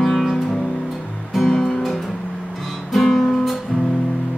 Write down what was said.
(no speech)